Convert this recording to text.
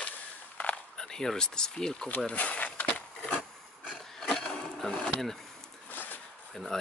And here is this wheel cover. And then when I